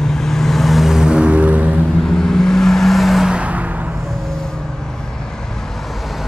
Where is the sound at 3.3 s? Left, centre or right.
Right.